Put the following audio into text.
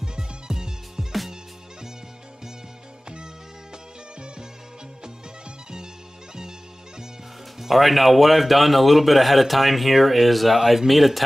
All right, now what I've done a little bit ahead of time here is I've made a